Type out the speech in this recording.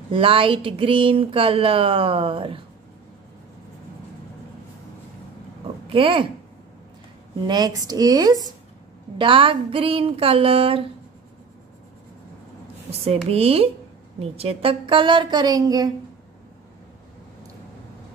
Light green colour. Okay, next is dark green colour. उसे भी नीचे तक कलर करेंगे।